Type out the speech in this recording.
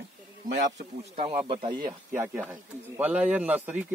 मैं आपसे पूछता हूँ, आप बताइए क्या क्या है। पहला ये नर्सरी के।